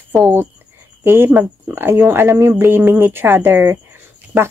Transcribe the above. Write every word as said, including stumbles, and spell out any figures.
Fault. Okay? Mag, yung alam yung blaming each other.